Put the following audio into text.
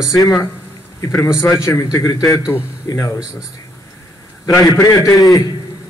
Svima i prema svačijem integritetu i neovisnosti. Dragi prijatelji,